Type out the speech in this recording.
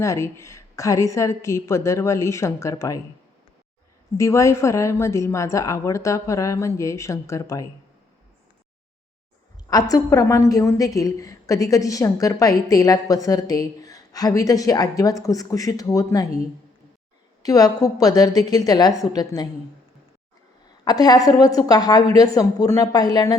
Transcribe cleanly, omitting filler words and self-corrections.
खारीसारखी पदरवाली शंकरपाळी. दिवाळी फराळमधील माझा आवडता फराळ म्हणजे शंकरपाळी. अचूक प्रमाण घेऊन देखील कधीकधी शंकरपाळी तेलात पसरते, हवी तशी अजिबात खुसखुशीत होत नाही किंवा खूप पदर देखील त्याला सुटत नाही. आता ह्या सर्व चुका हा व्हिडिओ संपूर्ण पाहिल्यानंतर.